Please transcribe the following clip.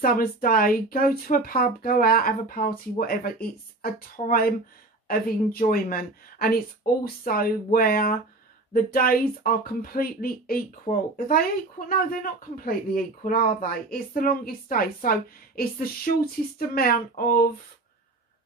Summer's day, go to a pub, go out, have a party, whatever. It's a time of enjoyment, and it's also where the days are completely equal. Are they equal? No, they're not completely equal, are they? It's the longest day, so it's the shortest amount of